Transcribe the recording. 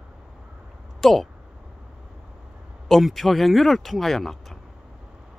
또 음표 행위를 통하여 나타나.